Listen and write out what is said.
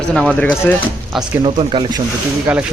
আমাদের কাছে আজকে নতুন কালেকশন, তো কী কী কালেকশন?